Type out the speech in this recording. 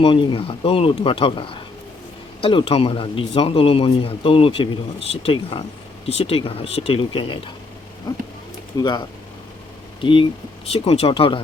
ပေါင်းခြင်းက3လို့သူကထောက်တာ။အဲ့လိုထောက်မှတာဒီစောင်းသုံးလုံးပေါင်းခြင်းက3လို့ဖြစ်ပြီးတော့ရှစ်ထိပ်ကဒီရှစ်ထိပ်ကရှစ်ထိပ်လို့ပြန်ရိုက်တာနော်။သူကဒီ8ခွန်6ထောက်တာ။